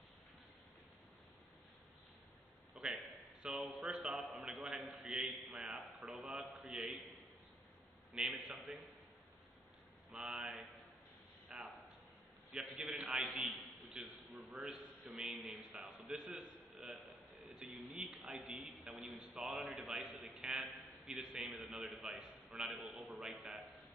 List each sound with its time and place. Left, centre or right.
2.7 s a man's voice: centre
8.1 s a man's voice: centre
10.1 s a man's voice: centre
11.5 s a sound: centre
12.5 s a man's voice: centre
16.7 s a sound: centre
18.9 s a man's voice: centre